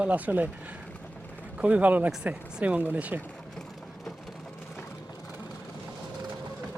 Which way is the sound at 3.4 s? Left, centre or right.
Centre.